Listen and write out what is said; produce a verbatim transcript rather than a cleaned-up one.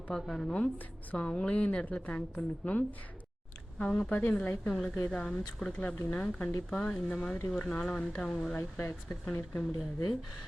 அப்பா காரணம். ஸோ அவங்களையும் இந்த இடத்துல thank பண்ணிக்கணும். அவங்க பார்த்து இந்த லைஃப் இவங்களுக்கு இதை அமைச்சு கொடுக்கல அப்படின்னா கண்டிப்பாக இந்த மாதிரி ஒரு நாளை வந்துட்டு அவங்க லைஃப்பில் எக்ஸ்பெக்ட் பண்ணியிருக்க முடியாது.